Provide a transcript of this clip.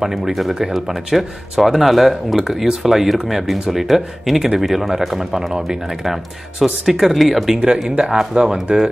பண்ணி முடிக்கிறதுக்கு ஹெல்ப் பண்ணுச்சு. ஸோ அதனால உங்களுக்கு யூஸ்ஃபுல்லாக இருக்குமே அப்படின்னு சொல்லிட்டு இன்னைக்கு இந்த வீடியோவில் நான் ரெக்கமெண்ட் பண்ணணும் அப்படின்னு நினைக்கிறேன். ஸோ ஸ்டிக்கர்லி அப்படிங்கிற இந்த ஆப் தான் வந்து